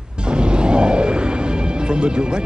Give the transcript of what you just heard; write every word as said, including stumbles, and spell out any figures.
From the director.